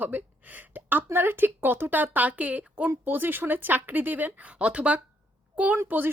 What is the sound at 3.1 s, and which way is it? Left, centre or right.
A child's voice, right.